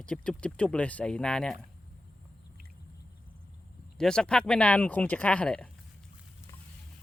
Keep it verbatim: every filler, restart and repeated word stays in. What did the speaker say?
จุบจุบจุบจุบเลยใส่นาเนี่ย เดี๋ยวสักพักไม่นานคงจะฆ่าแหละ